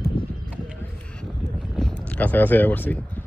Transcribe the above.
কাছাকাছি আয়া পড়ছি।